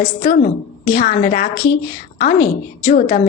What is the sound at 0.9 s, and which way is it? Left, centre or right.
Speech, left.